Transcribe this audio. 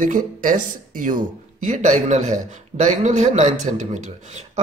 देखें SU ये diagonal है, डायगोनल है 9 सेंटीमीटर।